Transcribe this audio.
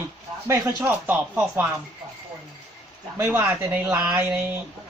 ไม่ค่อยชอบตอบข้อความ ไม่ว่าจะในไลน์ใน